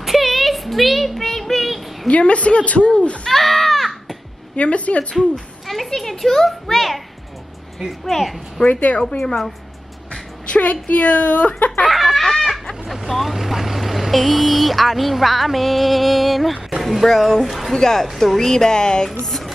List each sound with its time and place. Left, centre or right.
0.0 s a sound: centre
2.0 s a woman's voice: left
3.3 s a sound: centre
4.6 s a woman's voice: left
5.1 s a child's voice: centre
8.0 s a child's voice: centre
8.6 s speech: right
10.5 s a woman's voice: left
11.9 s speech: centre
17.1 s a child's voice: centre
17.5 s speech: centre
17.7 s a child's voice: centre
18.0 s a child's voice: centre; by 19.0 s left
19.0 s music: centre